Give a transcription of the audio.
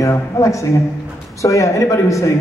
You know, I like singing. So yeah, anybody who sings.